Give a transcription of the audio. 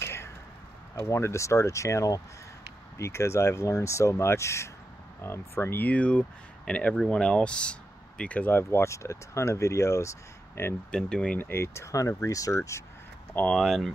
I wanted to start a channel because I've learned so much from you and everyone else, because I've watched a ton of videos and been doing a ton of research on